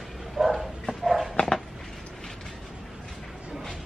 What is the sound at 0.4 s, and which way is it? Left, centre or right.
Bow-wow, centre.